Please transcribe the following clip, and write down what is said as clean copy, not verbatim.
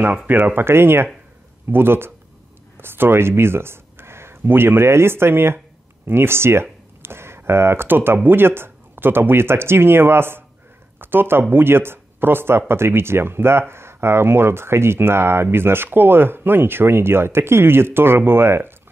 В первое поколение будут строить бизнес. Будем реалистами, не все. Кто-то будет активнее вас, кто-то будет просто потребителем, да, может ходить на бизнес-школы, но ничего не делать. Такие люди тоже бывают.